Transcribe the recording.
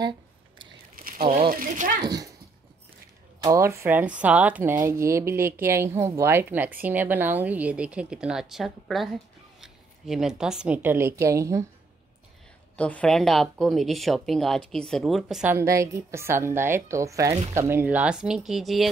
और फ्रेंड साथ मैं ये भी लेके आई हूँ, वाइट मैक्सी में बनाऊंगी। ये देखें कितना अच्छा कपड़ा है, ये मैं 10 मीटर लेके आई हूँ। तो फ्रेंड आपको मेरी शॉपिंग आज की ज़रूर पसंद आएगी। पसंद आए तो फ्रेंड कमेंट लाजमी कीजिए।